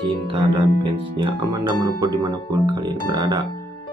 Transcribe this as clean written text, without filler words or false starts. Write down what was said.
Cinta dan fansnya Amanda Manopo dimanapun kalian berada.